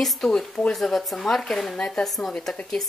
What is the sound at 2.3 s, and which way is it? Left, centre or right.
Speech, centre.